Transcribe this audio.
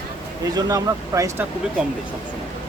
এই জন্য আমরা প্রাইসটা খুবই কম দিই সবসময়।